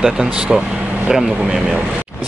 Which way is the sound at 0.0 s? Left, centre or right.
Centre.